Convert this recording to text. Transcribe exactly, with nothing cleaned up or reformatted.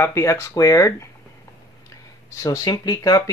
Copy x squared. So simply copy.